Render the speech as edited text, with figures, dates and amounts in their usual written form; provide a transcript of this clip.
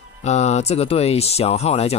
这个对小号来讲。